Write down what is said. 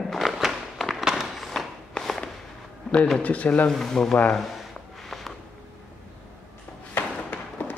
Đây là chiếc xe lâng màu vàng.